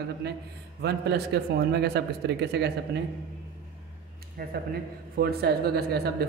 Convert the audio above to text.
अपने one plus के phone में कैसे आप किस तरीके से कैसे अपने फ़ॉन्ट साइज़ को कैसे कैसे आप।